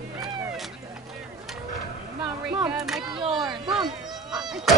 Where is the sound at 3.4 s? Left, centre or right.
Centre.